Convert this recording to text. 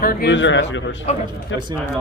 Loser has to go first. Okay. I've seen it.